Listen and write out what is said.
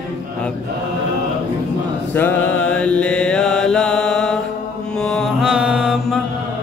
सल्ली अला मुहम्मद।